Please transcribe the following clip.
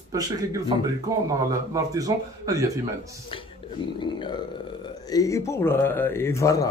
Bac akka le fabricant neɣ l'artisan ad yaf iman-is. Et pour i berra.